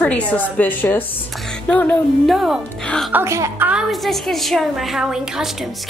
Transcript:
Pretty suspicious. No, no, no. Okay, I was just going to show you my Halloween costumes.